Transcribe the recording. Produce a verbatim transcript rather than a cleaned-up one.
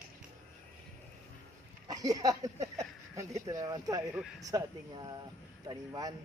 Ayan. Nandito na naman tayo sa ating uh, taniman.